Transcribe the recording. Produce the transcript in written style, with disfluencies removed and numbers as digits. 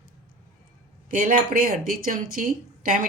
પહેલાં આપણે અડધી ચમચી ટામેટાં.